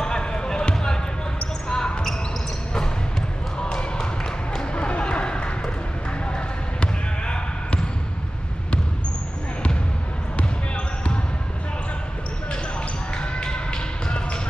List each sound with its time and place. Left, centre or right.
0.0 s basketball bounce: centre
3.6 s basketball bounce: left
4.6 s a sound: left
6.3 s basketball bounce: left
13.2 s basketball bounce: left